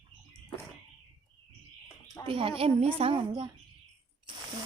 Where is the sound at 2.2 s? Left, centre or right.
Right.